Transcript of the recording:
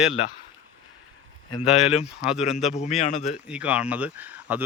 അല്ല, എന്തായാലും ആ ദുരന്ത ഭൂമിയാണിത് ഈ കാണുന്നത്. അത്.